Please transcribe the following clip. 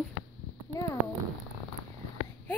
No.